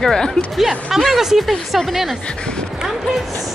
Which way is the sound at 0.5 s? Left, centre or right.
Centre.